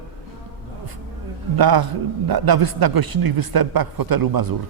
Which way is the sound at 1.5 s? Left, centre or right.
Right.